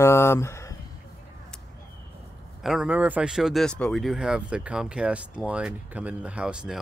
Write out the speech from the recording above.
I don't remember if I showed this, but we do have the Comcast line coming in the house now.